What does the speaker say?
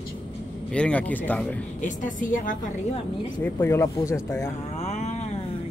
Miren, aquí está, ve. Esta silla va para arriba, miren. Sí, pues yo la puse hasta allá. Ah.